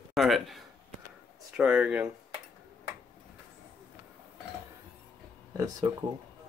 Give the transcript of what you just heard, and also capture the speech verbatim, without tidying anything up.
Alright, let's try her again. That's so cool.